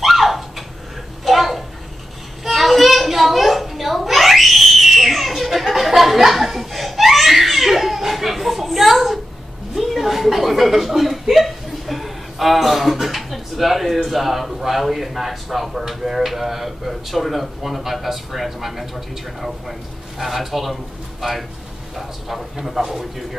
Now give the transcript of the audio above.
Help. Help. No. No. No. So that is Riley and Max Grauberg. They're the children of one of my best friends and my mentor teacher in Oakland. And I told him I also talked with him about what we do here.